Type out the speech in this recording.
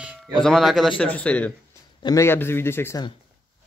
O zaman arkadaşlar bir şey söyleyelim. Emre gel bizi video çeksene.